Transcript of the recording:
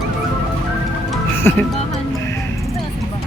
Simbahan. Asa nga simbahan?